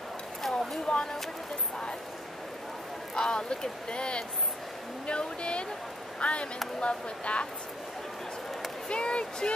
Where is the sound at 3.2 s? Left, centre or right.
Left.